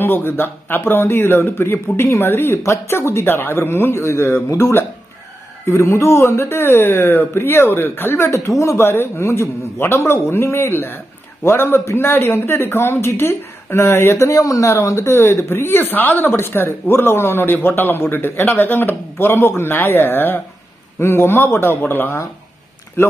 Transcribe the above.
புறம்போக்கு தான். அப்புறம் வந்து இதுல வந்து பெரிய புட்டிங்கி மாதிரி பச்சை குத்திட்டாராம் இவர் மூஞ்சி, இது முதுகுல. இவர் முதுகு வந்துட்டு பெரிய ஒரு கல்வெட்டு தூணு பாரு, மூஞ்சி உடம்புல ஒண்ணுமே இல்லை. உடம்ப பின்னாடி வந்துட்டு இது காமிச்சிட்டு எத்தனையோ மணி நேரம் வந்துட்டு இது பெரிய சாதனை படிச்சிட்டாரு. ஊர்ல உள்ளவனுடைய போட்டாலாம் போட்டுட்டு. ஏன்னா வெக்கங்கிட்ட புறம்போக்கு நாய உங்க அம்மா போட்டாவை போடலாம், இல்ல.